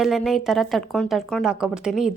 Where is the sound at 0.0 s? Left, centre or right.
Centre.